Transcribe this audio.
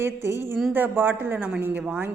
சேர்த்து இந்த பாட்டிலை நம்ம நீங்கள் வாங்கி.